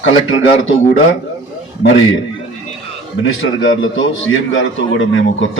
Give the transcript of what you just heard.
Collector గారితో కూడా, మరి మినిస్టర్ గారితో, సీఎం గారితో కూడా మేము కొత్త.